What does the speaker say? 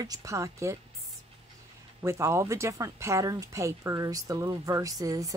Pockets with all the different patterned papers, the little verses.